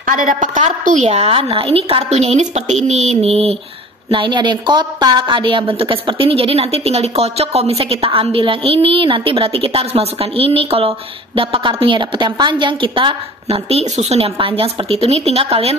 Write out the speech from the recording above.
Ada dapat kartu ya. Nah, ini kartunya ini seperti ini nih. Nah, ini ada yang kotak, ada yang bentuknya seperti ini. Jadi nanti tinggal dikocok. Kalau misalnya kita ambil yang ini, nanti berarti kita harus masukkan ini. Kalau dapat kartunya dapat yang panjang, kita nanti susun yang panjang seperti itu. Ini tinggal kalian